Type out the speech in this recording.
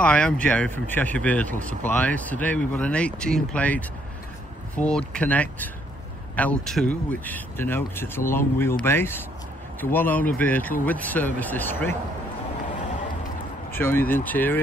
Hi, I'm Jerry from Cheshire Vehicle Supplies. Today we've got an 18 plate Ford Connect L2, which denotes it's a long wheelbase. It's a one owner vehicle with service history. Showing you the interior.